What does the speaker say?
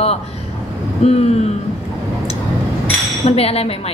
มันเป็นอะไรใหม่ๆ